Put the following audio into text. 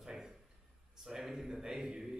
Faith. So everything that they view